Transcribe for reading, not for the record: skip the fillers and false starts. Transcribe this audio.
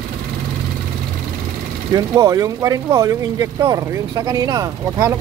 Yun po, yung pa rin po, yung injector, yung sa kanina. Wag hanap.